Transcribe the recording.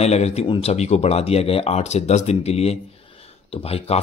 लग रही थी उन सभी को बढ़ा दिया गया 8 से 10 दिन के लिए। तो भाई काफ़ी।